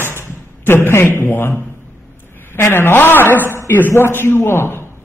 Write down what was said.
To paint one. And an artist is what you are.